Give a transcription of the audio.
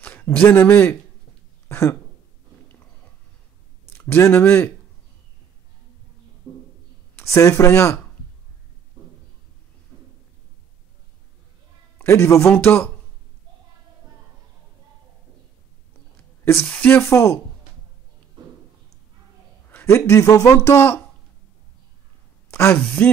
Bien-aimé, bien-aimé, c'est effrayant. Eɖi vɔvɔ̃ ŋutɔ. It's fearful. Eɖi vɔvɔ̃ ŋutɔ. Avi.